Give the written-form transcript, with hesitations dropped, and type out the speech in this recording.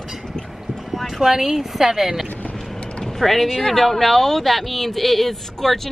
27. For any of you who don't know, that means it is scorching